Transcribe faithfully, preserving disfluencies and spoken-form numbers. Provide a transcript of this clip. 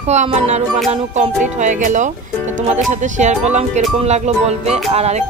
আমার নাড়ু বানানো কমপ্লিট হয়ে গেল। তো তোমাদের সাথে শেয়ার করলাম, কিরকম লাগলো বলবে। আর আরেক।